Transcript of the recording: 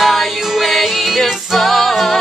Are you waiting for?